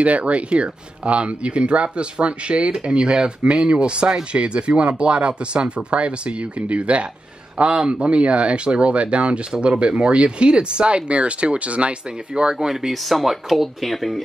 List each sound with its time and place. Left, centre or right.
0.0 s speech: right
7.7 s speech: right
12.4 s speech: right
12.9 s speech: centre